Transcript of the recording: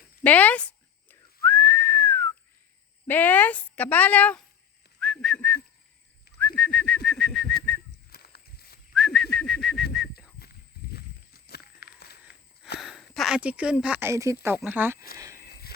เบส เบส กลับบ้านแล้ว พระอาทิตย์ขึ้นพระอาทิตย์ตกนะคะ